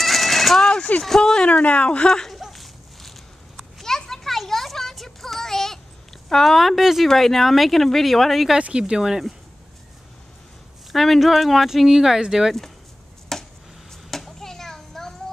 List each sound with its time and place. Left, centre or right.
0.0 s a sound: centre
0.6 s a sound: centre
1.0 s speech: centre
1.5 s speech: left
2.0 s speech: centre
2.3 s a sound: centre
6.2 s speech: centre
7.1 s speech: centre
8.5 s speech: right
9.0 s speech: centre
10.9 s speech: centre
13.3 s a sound: centre
14.1 s children playing: centre